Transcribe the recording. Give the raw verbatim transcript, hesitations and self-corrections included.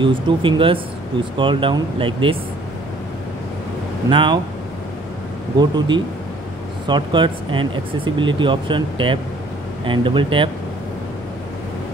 Use two fingers to scroll down like this. Now go to the shortcuts and accessibility option, tap and double tap.